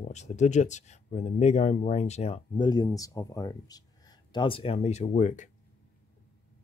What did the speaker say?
Watch the digits. We're in the megohm range now, millions of ohms. Does our meter work?